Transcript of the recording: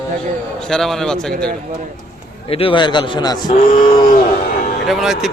সেরা মানের বাচ্চা কিন্তু এগুলো। এটাও ভাইয়ের কালেকশন আছে। এটা মনে হয়।